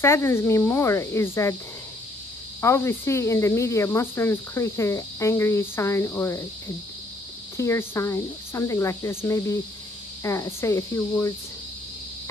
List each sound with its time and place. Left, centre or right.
0.0 s cricket: centre
2.6 s cricket: centre
7.5 s cricket: centre